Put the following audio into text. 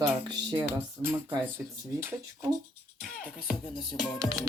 Так, ще раз вмикай підсвіточку. Так особенно сегодня.